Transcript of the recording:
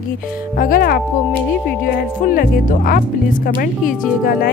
अगर आपको मेरी वीडियो हेल्पफुल लगे तो आप प्लीज़ कमेंट कीजिएगा, लाइक।